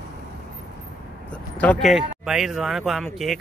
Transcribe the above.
चलो केक भाई रिजवान को हम केक।